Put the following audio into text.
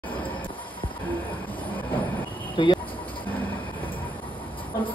तो ये।